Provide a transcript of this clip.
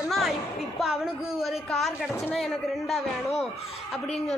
இப்போ அவனுக்கு ஒரு கார் கிடச்சுன்னா எனக்கு ரெண்டாக வேணும் அப்படின்னு.